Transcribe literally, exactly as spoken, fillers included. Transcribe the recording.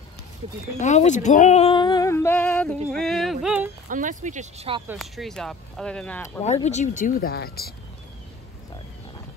I was born by the river. Unless we just chop those trees up. Other than that, Why would you do that? Sorry.